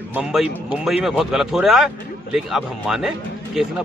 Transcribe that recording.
मुंबई में बहुत गलत हो रहा है, लेकिन अब हम माने कि इसमें।